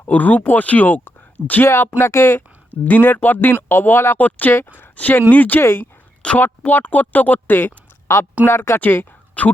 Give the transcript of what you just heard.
রূপসী হোক, যে আপনাকে দিনের পর দিন অবহেলা করছে, সে নিজেই ছটপট করতে করতে আপনার কাছে।